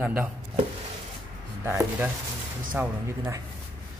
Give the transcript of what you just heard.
Ngàn đồng. Hiện tại thì đây, phía sau nó như thế này.